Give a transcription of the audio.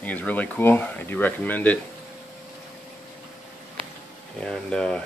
Think it's really cool. I do recommend it. And